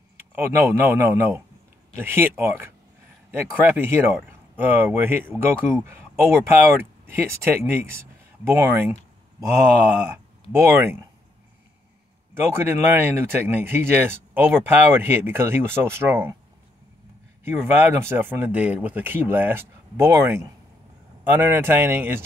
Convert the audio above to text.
Oh, no. The Hit arc. That crappy Hit arc. Where Goku overpowered Hit's techniques. Boring. Boring. Goku didn't learn any new techniques. He just overpowered Hit because he was so strong. He revived himself from the dead with a ki blast. Boring. Unentertaining is